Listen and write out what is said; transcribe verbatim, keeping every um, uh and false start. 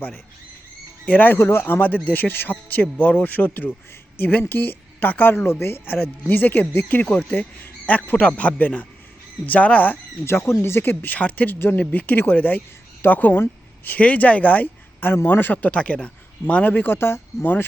পারে। এরাই হলো আমাদের দেশের সবচেয়ে বড় শত্রু। ইভেন কি টাকার লোভে এরা নিজেকে বিক্রি করতে এক ফোঁটা ভাববে না। যারা যখন নিজেকে স্বার্থের জন্য বিক্রি করে দেয়, তখন সেই জায়গায় আর মনুষ্যত্ব থাকে না, মানবিকতা মনুষ্য।